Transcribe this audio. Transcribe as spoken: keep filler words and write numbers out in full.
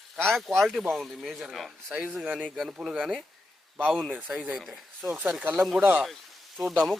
కాయ క్వాలిటీ బాగుంది మేజర్గా, సైజు కానీ గనుపులు కానీ బాగున్నాయి సైజ్ అయితే. సో ఒకసారి కళ్ళం కూడా చూద్దాము.